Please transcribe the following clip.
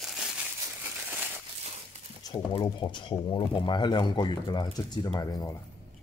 嘈我老婆，嘈我老婆買咗2個月㗎啦，佢卒之都買俾我啦。